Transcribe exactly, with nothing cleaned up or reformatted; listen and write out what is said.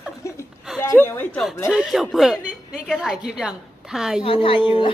แจ้งยังไม่จบเลย ช่วยจบเถอะ นี่นี่แกถ่ายคลิปยัง ถ่ายอยู่ ถ่ายอยู่